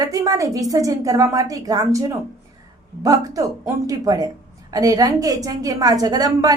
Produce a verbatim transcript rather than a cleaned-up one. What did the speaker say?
પ્રતિમાને વિસર્જન કરવા માટે ગ્રામજનો, ભક્તો ઉમટી પડ્યા અને રંગે ચંગે માં જગદંબા.